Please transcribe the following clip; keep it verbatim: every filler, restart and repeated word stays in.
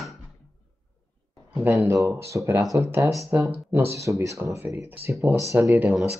Avendo superato il test non si subiscono ferite. Si può salire una